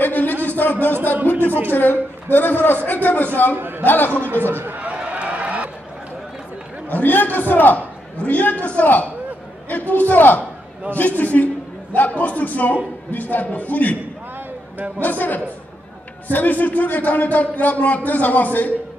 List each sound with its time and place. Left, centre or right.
0.0 s a sound: left
1.7 s speech: left
3.5 s a man's voice: right
3.8 s speech: left
4.6 s a man's voice: right
4.8 s a sound: right
6.9 s a woman's voice: left
15.0 s speech: left